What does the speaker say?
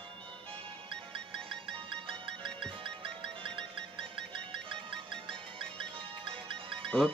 Hop.